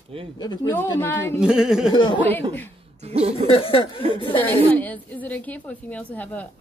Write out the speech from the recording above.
Hey. You have experience No, getting man. When? So the next one is it okay for a female to have a